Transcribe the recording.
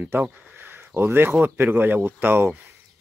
Os dejo, espero que os haya gustado.